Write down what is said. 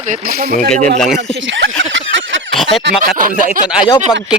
Ganyan lang. Kahit makatol na ito, ayaw pag.